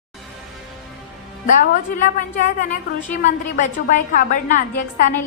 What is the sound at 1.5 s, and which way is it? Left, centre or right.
A woman's voice, left.